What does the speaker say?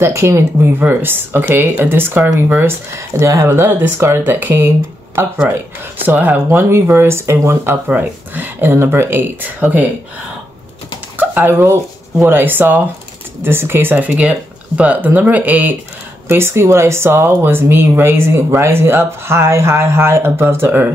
That came in reverse, okay? A discard reverse, and then I have another discard that came upright. So I have one reverse and one upright, and the number 8. Okay, I wrote what I saw, just in case I forget, but the number 8, basically what I saw was me rising up high, high, high above the earth.